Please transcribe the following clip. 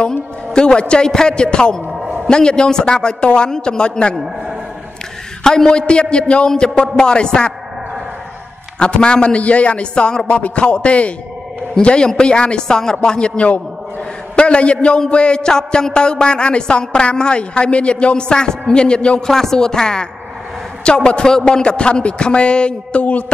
គឺវជ័យភេទជាធំនឹងញាតិញោមស្ដាប់ឲ្យទាន់ចំណុចហ្នឹង។ ហើយមួយទៀត ញាតិញោមជាពុទ្ធបរិស័ទ អាត្មាមិននិយាយអានិសង្សរបស់ភិក្ខុទេ និយាយអំពីអានិសង្សរបស់ញាតិញោម។ ពេលដែលញាតិញោមវេចប់ចឹងទៅ បានអានិសង្ស5ហើយ។ ហើយមានញាតិញោមសះ មានញាតិញោមខ្លះសួរថា ចុះបើធ្វើបុណ្យកឋិនពីក្មេងទូល